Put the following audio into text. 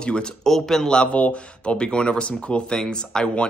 You. It's open level. They'll be going over some cool things. I want